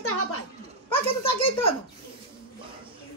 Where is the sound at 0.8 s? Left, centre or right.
Centre.